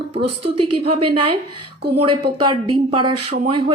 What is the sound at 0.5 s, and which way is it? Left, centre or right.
Speech, right.